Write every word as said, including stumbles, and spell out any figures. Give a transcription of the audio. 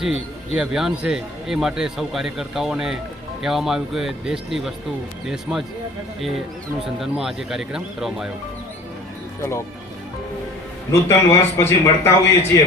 જે અભિયાન છે એ માટે સૌ કાર્યકર્તાઓને કહેવામાં આવ્યું કે દેશની વસ્તુ દેશમાં જ, એ અનુસંધાનમાં આજે કાર્યક્રમ કરવામાં આવ્યો. ચલો. નૂતન વર્ષ પછી મળતા હોઈએ છીએ.